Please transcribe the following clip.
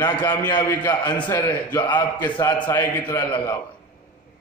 नाकामयाबी का अंसर है जो आपके साथ साये की तरह लगा हुआ है।